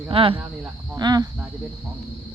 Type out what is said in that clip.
ครับ แนวนี้แหละห้อง น่าจะเป็นห้อง